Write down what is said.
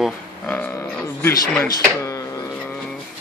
Більш-менш.